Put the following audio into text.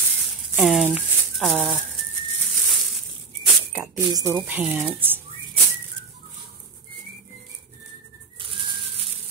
And got these little pants.